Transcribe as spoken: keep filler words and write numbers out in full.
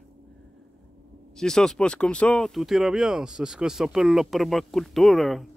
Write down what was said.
Si ça se passe comme ça, tout ira bien. C'est ce que s'appelle la permaculture.